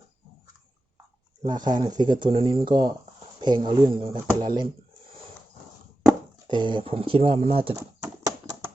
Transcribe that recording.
ราคาหนังสือการ์ตูนอันนี้มันก็แพงเอาเรื่องอยู่ครับแต่ละเล่ม แต่ผมคิดว่ามันน่าจะ